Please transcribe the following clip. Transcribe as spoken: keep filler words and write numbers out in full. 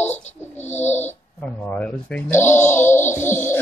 Oh, that was very nice.